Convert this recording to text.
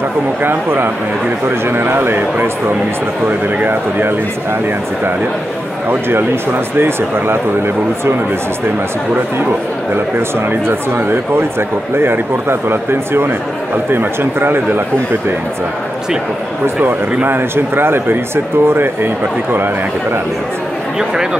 Giacomo Campora, direttore generale e presto amministratore delegato di Allianz Italia. Oggi all'Insurance Day si è parlato dell'evoluzione del sistema assicurativo, della personalizzazione delle polizze. Ecco, lei ha riportato l'attenzione al tema centrale della competenza. Sì. Ecco, questo rimane centrale per il settore e in particolare anche per Allianz. Io credo